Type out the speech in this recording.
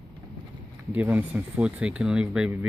Give him some food so he can leave baby.